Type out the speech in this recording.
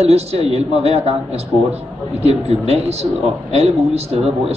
Lyst til at hjælpe mig, hver gang jeg spurgte igennem gymnasiet og alle mulige steder, hvor jeg